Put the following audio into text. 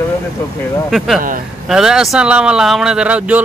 ارے اساں لاواں لہاوݨے تے ڄل۔